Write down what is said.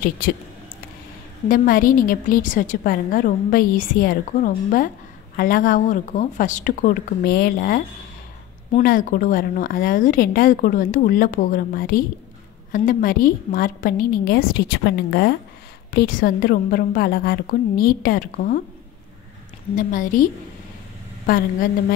Stitch. இந்த மாதிரி நீங்கள் ப்ளீட்ஸ் வச்சு பாருங்கள், ரொம்ப ஈஸியாக இருக்கும், ரொம்ப அழகாகவும் இருக்கும். ஃபஸ்ட்டு கோடுக்கு மேலே மூணாவது கோடு வரணும், அதாவது ரெண்டாவது கோடு வந்து உள்ளே போகிற மாதிரி அந்த மாதிரி மார்க் பண்ணி நீங்கள் ஸ்டிச் பண்ணுங்கள். ப்ளீட்ஸ் வந்து ரொம்ப ரொம்ப அழகாக இருக்கும், நீட்டாக இருக்கும். இந்த மாதிரி பாருங்கள், இந்த மாதிரி.